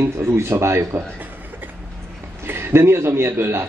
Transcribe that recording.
Az új szabályokat. De mi az, ami ebből látszik?